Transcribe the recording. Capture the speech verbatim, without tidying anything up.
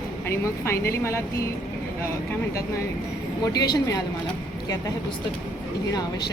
आणि मग फायनली मला ती अ, काय म्हणतात ना, मोटिवेशन मिळालं मला की आता हे पुस्तक लिहिणं आवश्यक.